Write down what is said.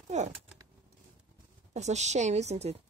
Oh, that's a shame, isn't it?